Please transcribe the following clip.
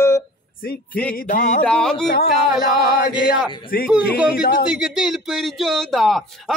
सिक्खी दा बूटा ला गया। गुरु गोबिंद सिंह दिलपर जोधा।